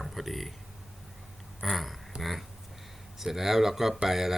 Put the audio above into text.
พอดี นะ เสร็จแล้วเราก็ไปอะไร